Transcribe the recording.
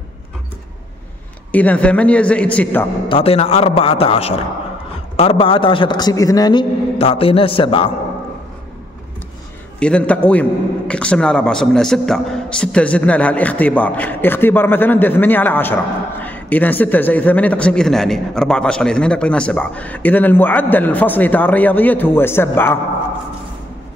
إذا 8 زائد 6 تعطينا 14، 14 تقسيم 2 تعطينا 7. إذا تقويم كي قسمنا على 4 صبنا 6، 6 زدنا لها الاختبار، اختبار مثلا ده 8 على 10، إذا 6 زائد 8 تقسيم 2 14 على 2 تعطينا 7. إذا المعدل الفصلي تاع الرياضيات هو 7.